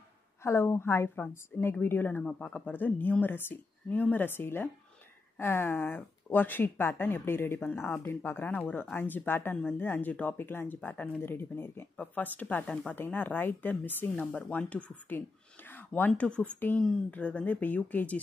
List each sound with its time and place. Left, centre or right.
0.4 s a woman's voice: left; by 12.9 s centre
12.9 s a woman's voice: left
15.7 s a sound: left
16.1 s speech: centre
16.5 s a woman's voice: left